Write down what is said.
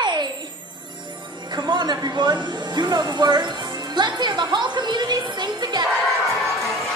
Come on, everyone. You know the words. Let's hear the whole community sing together.